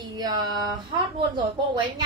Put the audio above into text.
Hot luôn rồi, bộ của em.